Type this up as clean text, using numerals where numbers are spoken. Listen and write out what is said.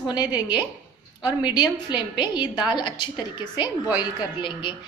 होने देंगे और मीडियम फ्लेम पे ये दाल अच्छी तरीके से बॉईल कर लेंगे।